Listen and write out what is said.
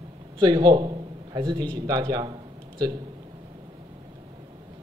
最后还是提醒大家，这里。